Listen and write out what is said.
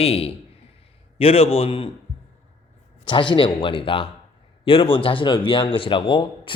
여러분 자신의 공간이다. 여러분 자신을 위한 것이라고.